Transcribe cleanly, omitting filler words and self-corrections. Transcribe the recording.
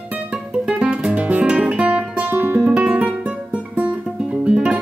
(no speech)